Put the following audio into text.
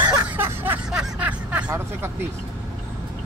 1831।